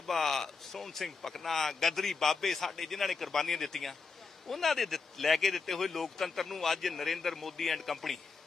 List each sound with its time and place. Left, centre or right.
0.1 s speech: centre